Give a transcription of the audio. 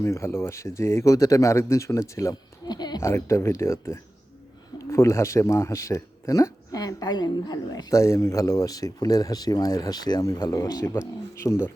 আমি ভালোবাসি। যে এই কবিতাটা আমি আরেকদিন শুনেছিলাম আরেকটা ভিডিওতে। ফুল হাসে মা হাসে, তাই না? হ্যাঁ, তাই আমি ভালোবাসি। তাই আমি ভালোবাসি, ফুলের হাসি মায়ের হাসি আমি ভালোবাসি। বাহ, সুন্দর।